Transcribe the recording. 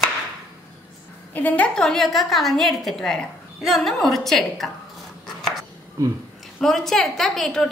ഇതിന്റെ തൊലിയൊക്കെ കളഞ്ഞെടുത്തിട്ട് വരാം. ഇതൊന്ന് മുറിച്ചെടുക്കാം. മുറിച്ചെടുത്ത ബീട്രൂട്ട്.